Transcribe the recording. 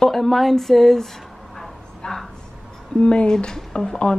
Oh, and mine says maid of honor.